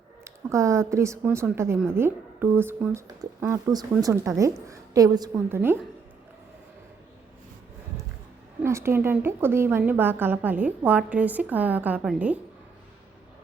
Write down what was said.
ఒక 3 స్పూన్స్ ఉంటుంది ఏమో అది, 2 స్పూన్స్, 2 స్పూన్స్ ఉంటుంది టేబుల్ స్పూన్తోని. నెక్స్ట్ ఏంటంటే కొద్దిగా ఇవన్నీ బాగా కలపాలి. వాటర్ వేసి కలపండి.